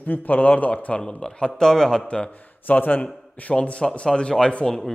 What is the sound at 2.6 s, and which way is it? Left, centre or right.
Speech, left.